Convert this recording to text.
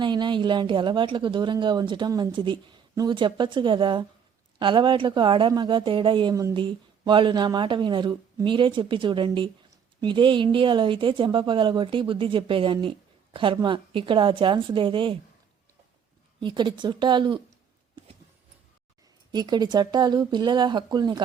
అయినా ఇలాంటి అలవాట్లకు దూరంగా ఉంచటం మంచిది. నువ్వు చెప్పొచ్చు కదా. అలవాట్లకు ఆడామగా తేడా ఏముంది? వాళ్ళు నా మాట వినరు. మీరే చెప్పి చూడండి. ఇదే ఇండియాలో అయితే చెంప పగలగొట్టి బుద్ధి చెప్పేదాన్ని. కర్మ, ఇక్కడ ఆ ఛాన్స్ లేదే. ఇక్కడి చట్టాలు పిల్లల హక్కుల్ని.